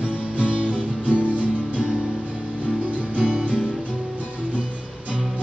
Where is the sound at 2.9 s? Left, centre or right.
Right.